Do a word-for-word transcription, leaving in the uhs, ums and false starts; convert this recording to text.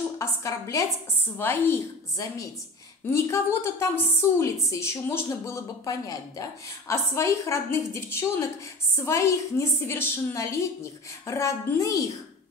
Оскорблять своих, заметь. Не кого-то там с улицы, еще можно было бы понять, да? А своих родных девчонок, своих несовершеннолетних, родных.